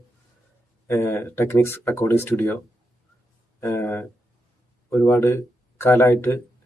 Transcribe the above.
Technics recording studio ഒരുപാട് കാലമായിട്ട്.